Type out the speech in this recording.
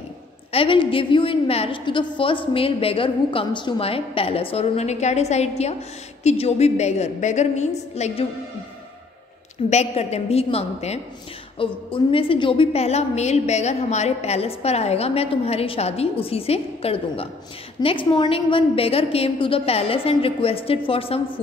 I will give you in marriage to the first male beggar who comes to my palace. और उन्होंने क्या decide किया कि जो भी beggar, beggar means like जो बेग करते हैं, भीख मांगते हैं, उनमें से जो भी पहला मेल बेगर हमारे पैलेस पर आएगा, मैं तुम्हारी शादी उसी से कर दूंगा। Next morning one beggar came to the palace and requested for some food.